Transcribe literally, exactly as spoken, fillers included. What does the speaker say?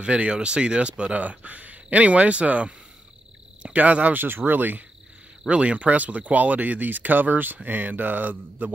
Video to see this, but uh, anyways, uh, guys, I was just really, really impressed with the quality of these covers and uh, the